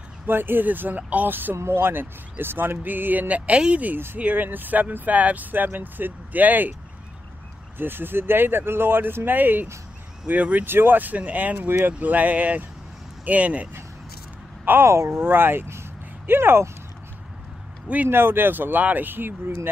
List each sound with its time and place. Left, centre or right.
0.3 s speech: right
1.6 s speech: right
4.2 s speech: right
7.7 s speech: right
10.6 s speech: right
11.5 s speech: right
14.6 s a sound: right
14.9 s speech: right
17.8 s speech: right
18.1 s speech: right